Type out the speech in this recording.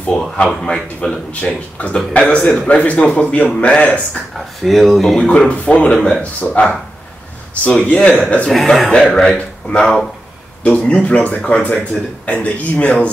For how it might develop and change. Because as I said, the Blankface thing was supposed to be a mask. I feel you. But we couldn't perform with a mask. So yeah, that's when we got that right. Now, those new blogs that contacted and the emails.